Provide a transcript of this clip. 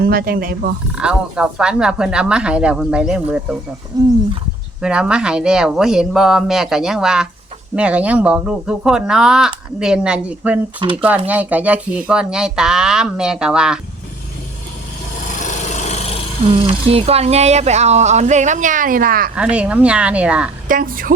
ว่าจังไดบ่ เอากับฝันว่าเพิ่นเอามาให้แล้วเพิ่นไปเรื่องเบอร์ตกแล้ว อืม เพิ่นเอามาให้แล้วบ่เห็นบ่แม่ก็ยังว่า แม่ก็ยังบอกลูกทุกคนเนาะเด่นน่ะเพิ่นขี่ก้อนใหญ่ก็อย่าขี่ก้อนใหญ่ตาม แม่ก็ว่า อืมขี่ก้อนใหญ่อย่าไปเอาเอาเลขน้ำยานี่ล่ะ เอาเลขน้ำยานี่ล่ะ จังช